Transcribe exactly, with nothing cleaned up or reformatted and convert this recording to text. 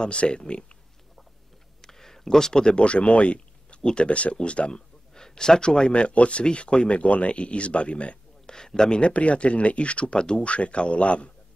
Sedmi. Gospode Bože moj, u tebe se uzdam. Sačuvaj me od svih koji me gone i izbavi me, da mi neprijatelj ne iščupa duše kao lav.